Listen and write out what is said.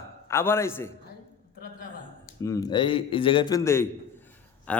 আবার আইছে। এই জায়গায় ফেন দেই। আর।